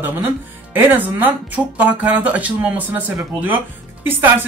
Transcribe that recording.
Adamının en azından çok daha kanadı açılmamasına sebep oluyor. İsterse